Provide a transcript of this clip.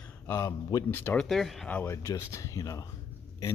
Wouldn't start there. I would just, you know, end.